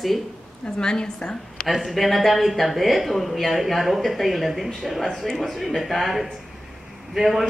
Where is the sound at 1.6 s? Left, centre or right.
Centre.